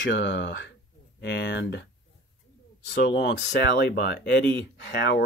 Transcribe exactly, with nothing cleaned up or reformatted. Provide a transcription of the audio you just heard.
And So Long Sally by Eddie Howard.